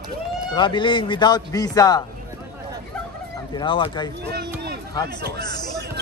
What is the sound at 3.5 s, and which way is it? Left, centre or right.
Speech, left.